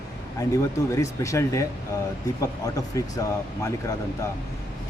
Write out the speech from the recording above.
And ಇವತ್ತು very special day. Deepak auto freaks ಮಾಲೀಕರಾದಂಥ.